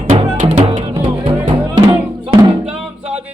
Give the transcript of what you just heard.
సాధిద్దాం.